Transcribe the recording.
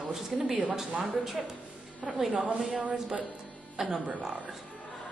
Which is going to be a much longer trip. I don't really know how many hours, but a number of hours.